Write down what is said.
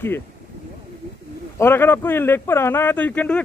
और अगर आपको ये लेक पर आना है तो you can do.